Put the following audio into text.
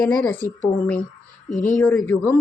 என ரசிப்போமே. இனியொரு யுகம்.